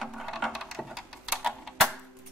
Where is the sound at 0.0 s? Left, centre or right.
Centre.